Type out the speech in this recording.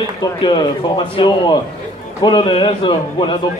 Donc formation polonaise, voilà donc.